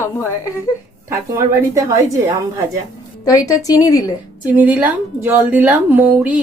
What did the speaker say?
আম হয়। ঠাকুমার বাড়িতে হয় যে আম ভাজা। তো এটা চিনি দিলে? চিনি দিলাম, জল দিলাম, মৌরি।